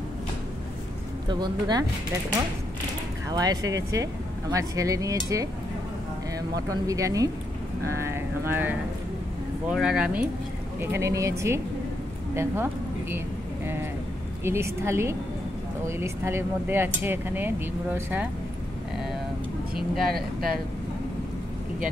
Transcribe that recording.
তো বন্ধুরা দেখো, খাওয়া এসে গেছে। আমার ছেলে নিয়েছে মটন বিরিয়ানি, আর আমার বর আর আমি এখানে নিয়েছি দেখো ইলিশ থালি। তো ইলিশ থালির মধ্যে আছে এখানে ডিম রসা, ঝিঙ্গার একটা কি জানি।